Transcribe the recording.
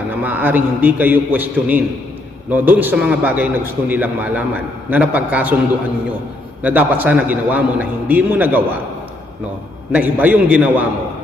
Na maaaring hindi kayo questionin, no, doon sa mga bagay na gusto nilang malaman na napagkasunduan nyo na dapat sana ginawa mo na hindi mo nagawa, no, na iba yung ginawa mo.